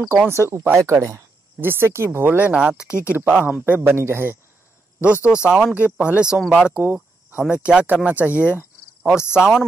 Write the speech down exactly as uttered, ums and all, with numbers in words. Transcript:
कौन से उपाय करें जिससे कि भोलेनाथ की कृपा हम पे बनी रहे। दोस्तों, सावन के पहले सोमवार को हमें क्या करना चाहिए और सावन।